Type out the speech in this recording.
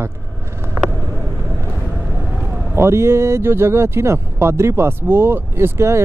और ये जो जगह थी ना पादरी पास, वो इसका